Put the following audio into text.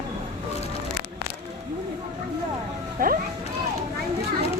হ্যাঁ।